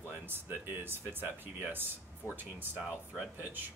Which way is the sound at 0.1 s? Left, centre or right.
Right.